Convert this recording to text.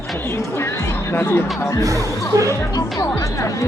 หน้าที่ของเขา